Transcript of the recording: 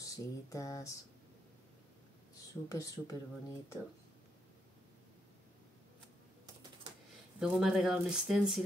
Rositas. Súper, súper bonito. Luego me ha regalado un stencil.